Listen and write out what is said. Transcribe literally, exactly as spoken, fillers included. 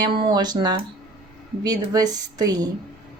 Можна відвести.